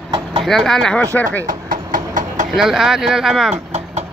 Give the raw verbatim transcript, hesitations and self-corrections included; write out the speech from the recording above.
إحنا الآن نحو الشرقي، إحنا الآن إلى الأمام.